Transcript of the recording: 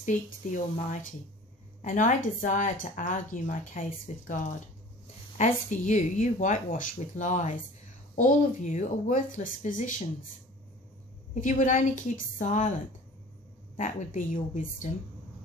Speak to the Almighty, and I desire to argue my case with God. As for you, you whitewash with lies. All of you are worthless physicians. If you would only keep silent, that would be your wisdom.